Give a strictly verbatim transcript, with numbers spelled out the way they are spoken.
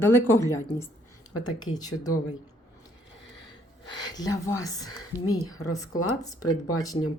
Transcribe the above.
Далекоглядність. Отакий чудовий для вас мій розклад з передбаченням.